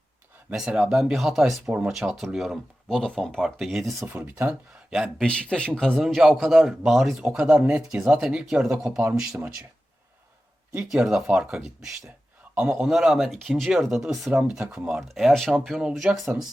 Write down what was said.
Mesela ben bir Hatayspor maçı hatırlıyorum. Vodafone Park'ta 7-0 biten. Yani Beşiktaş'ın kazanacağı o kadar bariz, o kadar net ki zaten ilk yarıda koparmıştı maçı. İlk yarıda farka gitmişti. Ama ona rağmen ikinci yarıda da ısıran bir takım vardı. Eğer şampiyon olacaksanız